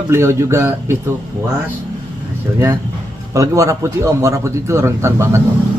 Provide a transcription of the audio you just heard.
Beliau juga itu puas hasilnya. Apalagi warna putih Om, warna putih itu rentan banget Om.